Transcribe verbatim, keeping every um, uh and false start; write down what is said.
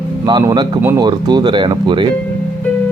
நான் உனக்கு முன் ஒரு தூதரை அனுப்புகிறேன்.